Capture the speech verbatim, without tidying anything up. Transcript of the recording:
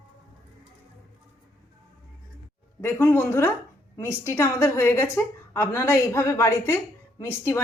দেখুন বন্ধুরা, মিষ্টিটা আমাদের হয়ে গেছে। আপনারা এইভাবে বাড়িতে মিষ্টি।